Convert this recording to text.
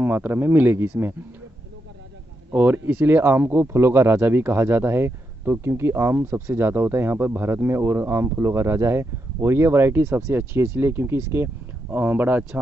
मात्रा में मिलेगी इसमें, और इसीलिए आम को फलों का राजा भी कहा जाता है। तो क्योंकि आम सबसे ज़्यादा होता है यहाँ पर भारत में और आम फलों का राजा है। और ये वैरायटी सबसे अच्छी है इसलिए क्योंकि इसके बड़ा अच्छा।